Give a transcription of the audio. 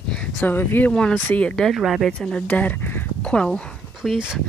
So if you want to see a dead rabbit and a dead quail, please.